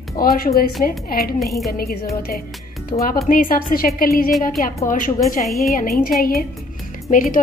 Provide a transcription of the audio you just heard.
और शुगर इसमें ऐड नहीं करने की ज़रूरत है। तो आप अपने हिसाब से चेक कर लीजिएगा कि आपको और शुगर चाहिए या नहीं चाहिए। मेरी तो।